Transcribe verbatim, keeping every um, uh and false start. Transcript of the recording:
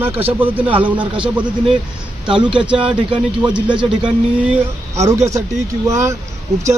कशा पद्धतीने हलवणार, कशा पद्धतीने तालुक्याच्या ठिकाणी किंवा जिल्ह्याच्या ठिकाणी आरोग्यासाठी किंवा उपचार.